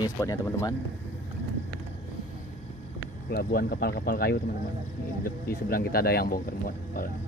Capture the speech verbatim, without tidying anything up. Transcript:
Ini spotnya teman-teman. Pelabuhan kapal-kapal kayu teman-teman. Di, di seberang kita ada yang bongkar muat kapal.